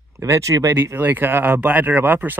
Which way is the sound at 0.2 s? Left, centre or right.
Right.